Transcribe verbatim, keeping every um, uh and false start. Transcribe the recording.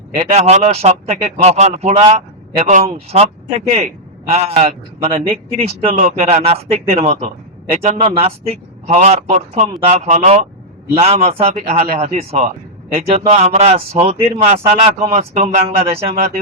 এটা হলো সব থেকে কপাল পোড়া এবং সব থেকে মানে নিকৃষ্ট লোকেরা নাস্তিকদের মতো। এই জন্য নাস্তিক হওয়ার প্রথম ধাপ হলো লা মাযহাবি আহলে হাদিস হওয়া। এই জন্য আমরা সৌদির মাসালা কমাস কম বাংলাদেশে আমরা।